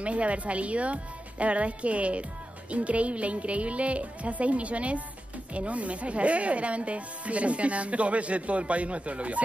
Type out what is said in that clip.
Mes de haber salido. La verdad es que increíble, increíble. Ya 6 millones en un mes. O sea, sinceramente. Impresionante. Dos veces todo el país nuestro lo vio.